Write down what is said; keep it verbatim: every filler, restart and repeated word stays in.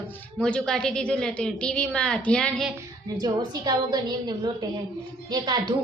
મોજું કાઢી દીધું ને તો ટીવીમાં ધ્યાન હે ને જો ઓશિકા વગર એમને એમ લોટે હે. એક આ ધૂ.